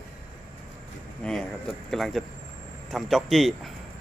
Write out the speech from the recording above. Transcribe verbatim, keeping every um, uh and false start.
นี่ครับจะกำลังจะ ทำจ็อกกี้